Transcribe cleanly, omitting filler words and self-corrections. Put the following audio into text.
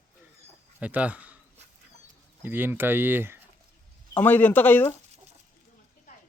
ಆಯಿತಾ? ಇದು ಏನು ಕಾಯಿ ಅಮ್ಮ? ಇದು ಎಂಥ ಕಾಯಿ ಇದು?